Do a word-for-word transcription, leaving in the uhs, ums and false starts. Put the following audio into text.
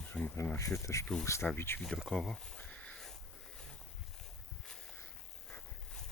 Można się też tu ustawić widokowo.